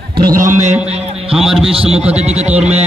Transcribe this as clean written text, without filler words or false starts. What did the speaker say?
Programme में हमारे बीच मुख्य अतिथि के तौर में।